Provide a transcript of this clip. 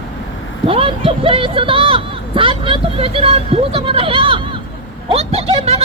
본 투표에서도 잔여 투표지를 부정을 하여 어떻게